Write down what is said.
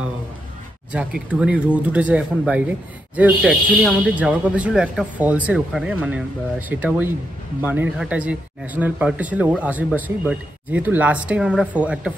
যাক, একটুখানি রোদ উঠেছে এখন বাইরে। যাই হোক, অ্যাকচুয়ালি আমাদের যাওয়ার কথা ছিল একটা ফলসের ওখানে, মানে সেটা ওই বানেরঘাটা যে ন্যাশনাল পার্কটা ছিল ওর আশেপাশেই। বাট যেহেতু লাস্ট টাইম আমরা একটা